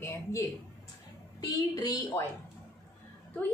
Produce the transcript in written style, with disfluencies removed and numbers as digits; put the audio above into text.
हैं ये tea tree oil. तो ये